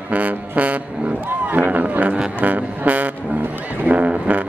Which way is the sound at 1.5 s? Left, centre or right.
Right.